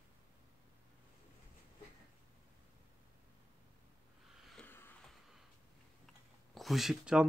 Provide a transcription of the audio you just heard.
90점.